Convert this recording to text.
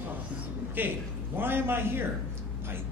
Okay, why am I here? I